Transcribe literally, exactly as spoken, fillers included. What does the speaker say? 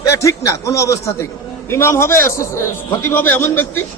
এ ঠিক না কোনো অবস্থাতেই। ইমাম হবে, খতিব হবে এমন ব্যক্তি।